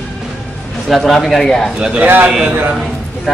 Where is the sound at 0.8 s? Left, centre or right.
Centre.